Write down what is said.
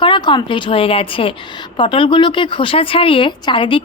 করা কমপ্লিট হয়ে গেছে। পটলগুলোকে খোসা ছাড়িয়ে চারিদিক।